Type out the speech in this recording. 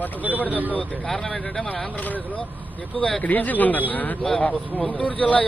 పెట్టుబడి తక్కువ అవుతుంది. కారణం ఏంటంటే మన ఆంధ్రప్రదేశ్లో ఎక్కువగా గుంటూరు జిల్లా.